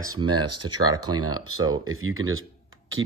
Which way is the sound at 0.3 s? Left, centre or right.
Right.